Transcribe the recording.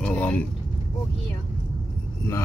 Well, Or here? No.